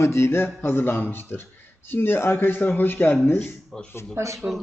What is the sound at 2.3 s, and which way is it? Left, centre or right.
Speech, left.